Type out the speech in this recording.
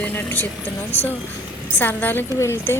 అయినట్టు చెప్తున్నారు. సో సరదాలకు వెళ్తే.